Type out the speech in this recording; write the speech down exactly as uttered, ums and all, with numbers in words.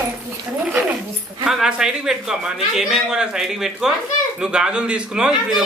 తీసుకుని చిన్నది తీసుకున్నా. ఆ సైడ్కి పెట్టుకో అమ్మా, నీకు ఏమేమి కూడా సైడ్కి పెట్టుకో. నువ్వు గాజులు తీసుకున్నావు ఇప్పుడు.